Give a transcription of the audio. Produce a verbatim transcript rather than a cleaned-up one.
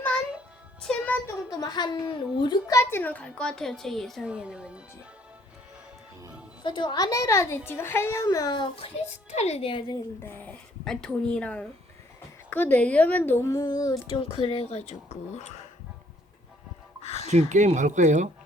칠만 정도면 한 오, 육까지는 갈 것 같아요. 제 예상에는 왠지. 그래도 아내라도 지금 하려면 크리스탈을 내야 되는데, 아니 돈이랑 그거 내려면 너무 좀 그래가지고. 지금 게임 할 거예요?